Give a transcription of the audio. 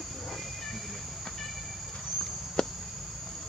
(no speech)